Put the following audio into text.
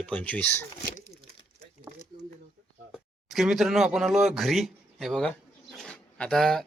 25. शेतकरी मित्रांनो, आपण आलो घरी. हे बघा आता.